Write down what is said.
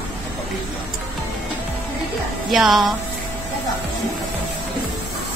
Ya.